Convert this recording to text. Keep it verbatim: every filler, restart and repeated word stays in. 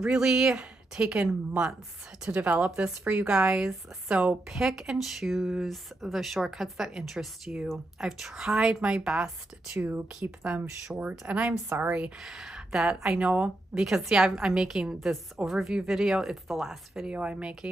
Really taken months to develop this for you guys. So pick and choose the shortcuts that interest you. I've tried my best to keep them short, and I'm sorry that I know, because see, I'm, I'm making this overview video. It's the last video I'm making.